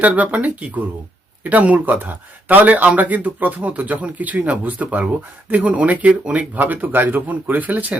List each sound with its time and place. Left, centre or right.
0.0 s speech: right